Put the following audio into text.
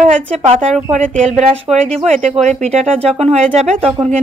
হচ্ছে পাতার উপরে তেল ব্রাশ করে দিব, এতে করে পিঠাটা যখন হয়ে যাবে তখন কিন্তু।